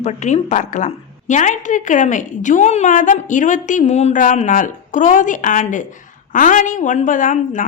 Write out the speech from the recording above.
பற்றியும் பார்க்கலாம். ஞாயிற்றுக்கிழமை ஜூன் மாதம் 23ஆம் நாள், குரோதி ஆண்டு ஆனி 9ஆம்.